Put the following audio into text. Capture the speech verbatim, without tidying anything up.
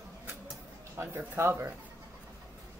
Undercover.